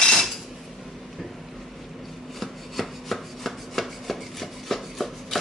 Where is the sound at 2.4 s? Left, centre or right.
Centre.